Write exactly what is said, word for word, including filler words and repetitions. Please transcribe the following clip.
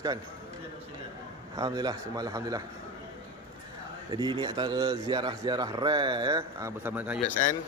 Kan? Alhamdulillah, semua alhamdulillah. Jadi ini antara ziarah-ziarah rare ya, bersama dengan U S N.